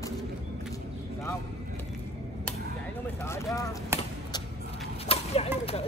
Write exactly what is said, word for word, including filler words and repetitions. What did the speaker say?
Sao? Vậy nó mới sợ chứ. Vậy nó mới sợ.